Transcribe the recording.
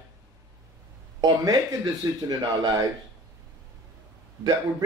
or make a decision in our lives that will bring